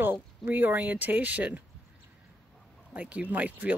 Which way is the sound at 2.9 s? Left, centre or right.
Right.